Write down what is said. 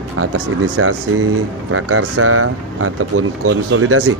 Atas inisiasi, prakarsa, ataupun konsolidasi.